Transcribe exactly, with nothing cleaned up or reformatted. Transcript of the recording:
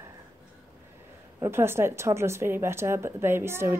On a plus note, the toddler's feeling better, but the baby's still